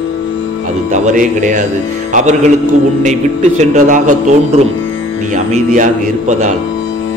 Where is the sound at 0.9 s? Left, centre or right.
Right.